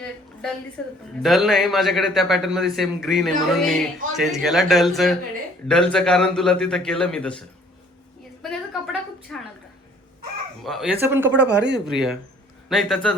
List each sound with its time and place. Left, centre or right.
1.2 s speech: centre
10.6 s speech: centre
11.3 s speech: right
11.9 s speech: centre